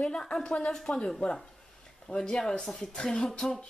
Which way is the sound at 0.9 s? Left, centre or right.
Left.